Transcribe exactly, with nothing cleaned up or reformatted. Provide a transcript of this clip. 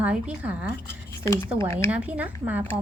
พี่พี่ขาสวยๆนะพี่นะมาพร้อม